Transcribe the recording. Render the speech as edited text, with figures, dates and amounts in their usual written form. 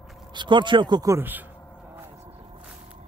Skočio kukuruz.